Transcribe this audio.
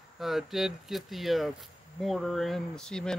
Did get the mortar and the cement.